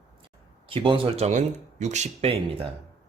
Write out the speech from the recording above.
기본 설정은 60배입니다.